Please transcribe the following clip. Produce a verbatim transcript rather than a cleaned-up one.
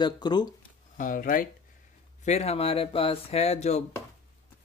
The crew, right. फिर हमारे पास है जो।